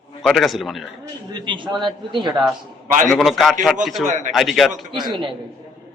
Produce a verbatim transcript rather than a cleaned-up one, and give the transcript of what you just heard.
কয় টাকা ছিল মানি ব্যাগে? দুই তিনশো, মানে দুই তিনশো টাকা আছে। অন্য কোনো কার্ড টার্ড কিছু, আইডি কার্ড? কিছুই নাই ভাই।